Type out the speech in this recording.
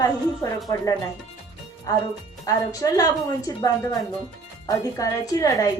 काहीही फरक पडला नाही. आरक्षण लाभवंचित बांधवांनो, अधिकाराची लढाई.